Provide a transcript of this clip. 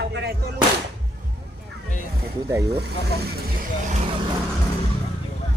ก็ได้ตัวลูก ให้ดูได้อยู่